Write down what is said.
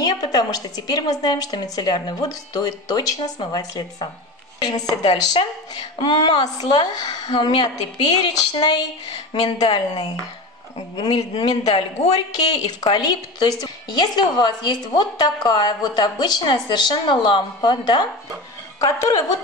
Потому что теперь мы знаем, что мицеллярную воду стоит точно смывать с лица. Движемся дальше. Масло мяты перечной, миндальный, миндаль горький, эвкалипт. То есть, если у вас есть вот такая вот обычная совершенно лампа, да, которая вот